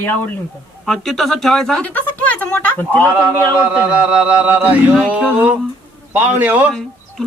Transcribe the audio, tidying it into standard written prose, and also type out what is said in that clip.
आवडली ना पण. आणि ते तसं ठेवायचा. म्हणजे तसं ठेवायचं मोठा. पण तिला पण मी आवडते ना. रा, रा, रा, रा, रा, रा, यो. पाहुणे हो.